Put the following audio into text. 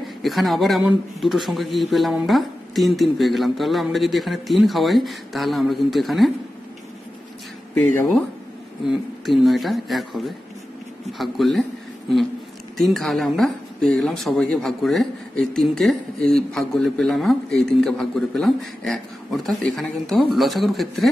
এখানে আবার এমন দুটো সংখ্যা কি পেলাম আমরা, 3 3 পেয়ে গেলাম। তাহলে আমরা যদি এখানে 3 খাওয়াই তাহলে আমরা কিন্তু এখানে পেয়ে যাব 3 9টা 1 হবে, ভাগ করলে 3 খাওয়ালে আমরা পেয়ে গেলাম, সবাইকে ভাগ করে এই 3কে এই ভাগ করলে পেলাম 1, এই 3কে ভাগ করে পেলাম 1। অর্থাৎ এখানে কিন্তু লসাগুর ক্ষেত্রে।